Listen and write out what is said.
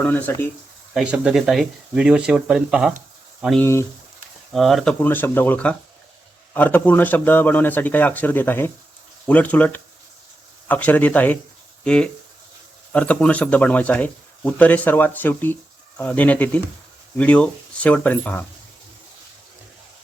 बनवण्यासाठी काही शब्द देत आहे. व्हिडिओ शेवटपर्यंत पहा आणि अर्थपूर्ण शब्द ओळखा. अर्थपूर्ण शब्द बनवण्यासाठी काही अक्षर देत आहे, उलटसुलट अक्षरे देत आहे, ते अर्थपूर्ण शब्द बनवायचा आहे. उत्तरे सर्वात शेवटी देण्यात येतील. व्हिडिओ शेवटपर्यंत पहा.